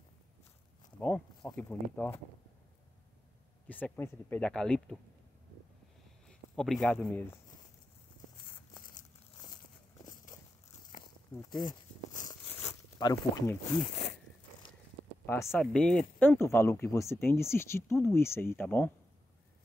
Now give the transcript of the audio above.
Tá bom? Ó que bonito, ó. Que sequência de pé de eucalipto. Obrigado mesmo. Por ter para um pouquinho aqui, para saber tanto valor que você tem de assistir tudo isso aí, tá bom?